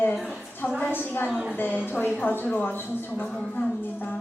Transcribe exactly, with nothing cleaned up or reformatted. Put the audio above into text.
잠잘 시간인데 저희 봐주러 와주셔서 정말 감사합니다.